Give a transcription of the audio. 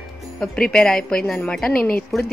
Prepare అయిపోయింది అనమాట. నేను ఇప్పుడు.